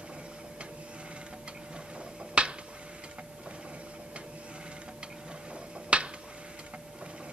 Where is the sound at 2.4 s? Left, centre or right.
Right.